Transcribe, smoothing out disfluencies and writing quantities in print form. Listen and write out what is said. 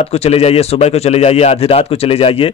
को चले जाइए, सुबह को चले जाइए, आधी रात को चले जाइए।